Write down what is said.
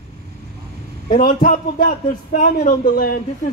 And on top of that, there's famine on the land. This is